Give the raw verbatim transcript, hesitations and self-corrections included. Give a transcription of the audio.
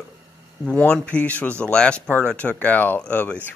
One piece was the last part I took out of a